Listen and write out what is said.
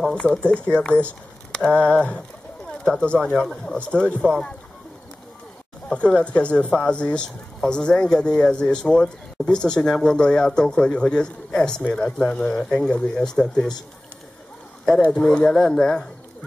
Hangzott egy kérdés. Tehát az anyag az tölgyfa. A következő fázis az az engedélyezés volt. Biztos, hogy nem gondoljátok, hogy ez eszméletlen engedélyeztetés eredménye lenne.